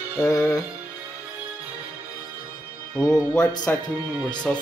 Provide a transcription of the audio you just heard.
Website Universal.